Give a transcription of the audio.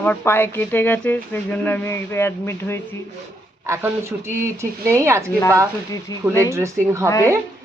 আমার পায়ে কেটে গেছে, সেই জন্য আমি অ্যাডমিট হয়েছি। এখনো ছুটি ঠিক নেই, আজকে পা না, ছুটি ঠিক নেই। খুলে ড্রেসিং হবে। হ্যাঁ।